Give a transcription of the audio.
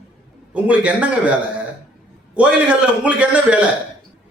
உங்களுக்கு என்னங்க வேலை? கோயில்கள்ல உங்களுக்கு என்ன வேலை?